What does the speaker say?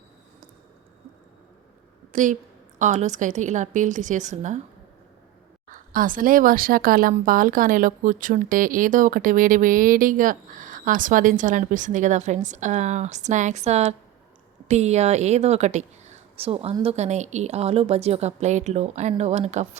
3 ఆలూస్కి అయితే ఇలా పీల్ తీసేస్తున్నా. అసలే వర్షాకాలం, బాల్కనీలో కూర్చుంటే ఏదో ఒకటి వేడి వేడిగా ఆస్వాదించాలనిపిస్తుంది కదా ఫ్రెండ్స్. స్నాక్సా, టీయా ఏదో ఒకటి. సో అందుకనే ఈ ఆలు బజ్జీ ఒక ప్లేట్లో అండ్ 1 కప్.